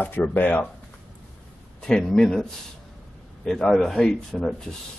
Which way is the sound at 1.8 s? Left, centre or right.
Centre.